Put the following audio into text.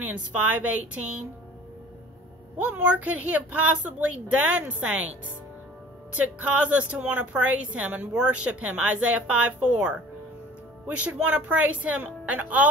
5:18. What more could he have possibly done, saints, to cause us to want to praise him and worship him? Isaiah 5:4. We should want to praise him in all